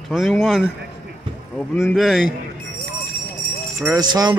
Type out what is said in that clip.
21, opening day. First time.